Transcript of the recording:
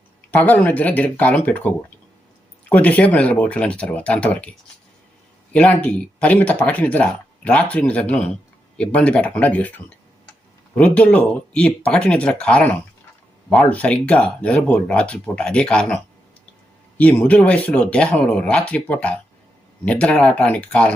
పగలు నిద్ర దీర్ఘకాలం పెట్టుకోకూడదు. కొద్దిసేపు నిద్రపోవచ్చు లంచ్ తర్వాత, అంతవరకే. ఇలాంటి పరిమిత పగటి నిద్ర రాత్రి నిద్రను ఇబ్బంది పెట్టకుండా చేస్తుంది. వృద్ధుల్లో ఈ పగటి నిద్ర కారణం వాళ్ళు సరిగ్గా నిద్రపోరు రాత్రిపూట, అదే కారణం. ఈ ముదురు వయసులో దేహంలో రాత్రిపూట నిద్ర రావటానికి కారణం.